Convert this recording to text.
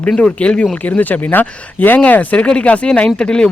அப்படின்ற ஒரு கேள்வி உங்களுக்கு இருந்துச்சு அப்படின்னா, ஏங்க சிறகடிக்க ஆசையே 9:30ல.